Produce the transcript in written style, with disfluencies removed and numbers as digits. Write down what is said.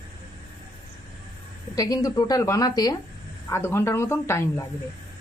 এটা কিন্তু টোটাল বানাতে আধ ঘন্টার মতন টাইম লাগবে।